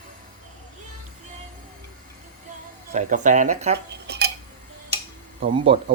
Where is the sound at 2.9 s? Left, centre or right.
Right.